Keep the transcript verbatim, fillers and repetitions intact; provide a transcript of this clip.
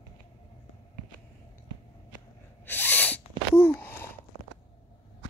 Ooh.